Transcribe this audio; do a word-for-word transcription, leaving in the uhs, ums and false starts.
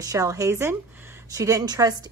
Michelle Hazen. She didn't trust